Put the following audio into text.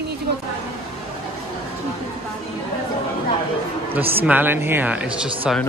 The smell in here is just so